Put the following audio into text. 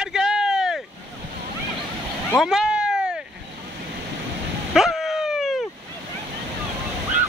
Omai!